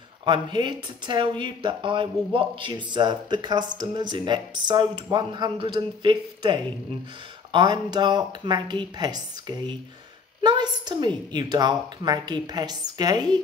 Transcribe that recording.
I'm here to tell you that I will watch you serve the customers in episode 115. I'm Dark Maggie Pesky. Nice to meet you, Dark Maggie Pesky.